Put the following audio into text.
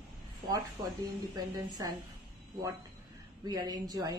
Fought for the independence and what we are enjoying.